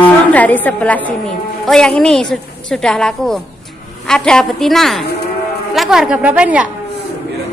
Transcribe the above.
Dari sebelah sini. Oh, yang ini sudah laku. Ada betina. Laku harga berapa ini ya?